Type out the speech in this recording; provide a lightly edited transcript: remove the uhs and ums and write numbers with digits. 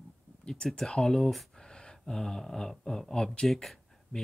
It's a hollow object.